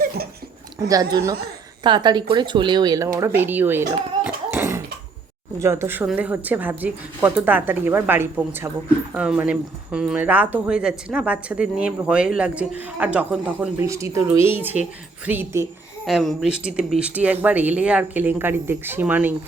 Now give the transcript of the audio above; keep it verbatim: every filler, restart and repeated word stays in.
যার জন্য তাড়াতাড়ি করে চলেও এলাম, আমরা বেরিয়েও এলাম। যত সন্ধে হচ্ছে ভাবছি কত তাড়াতাড়ি এবার বাড়ি পৌঁছাবো, মানে রাতও হয়ে যাচ্ছে না, বাচ্চাদের নিয়ে ভয়ও লাগছে। আর যখন তখন বৃষ্টি তো রয়েইছে ফ্রিতে, বৃষ্টিতে বৃষ্টি একবার এলে আর কেলেঙ্কারির দেখ সীমা নেই।